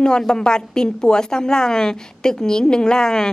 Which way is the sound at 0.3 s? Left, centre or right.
Left.